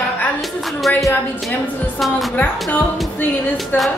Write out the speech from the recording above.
I listen to the radio, I be jamming to the songs, but I don't know who's singing this stuff.